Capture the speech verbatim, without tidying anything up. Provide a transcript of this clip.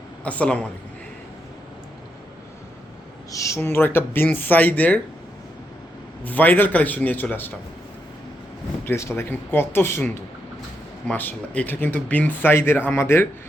আসসালামু আলাইকুম। সুন্দর একটা বিন সাইদের ভাইরাল কালেকশন নিয়ে চলে আসলাম। ড্রেসটা দেখেন কত সুন্দর, মার্শাল্লাহ। এটা কিন্তু বিন সাইদের আমাদের।